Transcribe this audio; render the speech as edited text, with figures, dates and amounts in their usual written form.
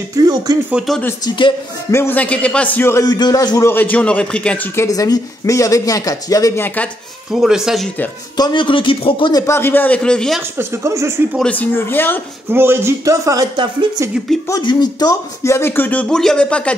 Plus aucune photo de ce ticket, mais vous inquiétez pas, s'il y aurait eu deux là, je vous l'aurais dit, on aurait pris qu'un ticket, les amis, mais il y avait bien quatre. Il y avait bien quatre pour le Sagittaire. Tant mieux que le quiproquo n'est pas arrivé avec le Vierge, parce que comme je suis pour le signe Vierge, vous m'aurez dit, Toff, arrête ta flûte, c'est du pipeau, du mytho, il y avait que deux boules, il n'y avait pas quatre.